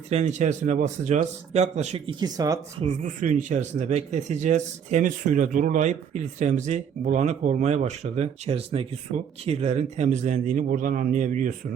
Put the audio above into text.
Filtrenin içerisine basacağız. Yaklaşık 2 saat tuzlu suyun içerisinde bekleteceğiz. Temiz suyla durulayıp filtremizi bulanık olmaya başladı. İçerisindeki su kirlerin temizlendiğini buradan anlayabiliyorsunuz.